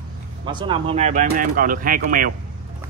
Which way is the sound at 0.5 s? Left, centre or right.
Centre.